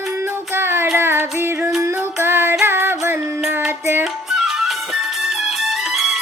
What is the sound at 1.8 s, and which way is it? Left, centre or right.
Child singing, right.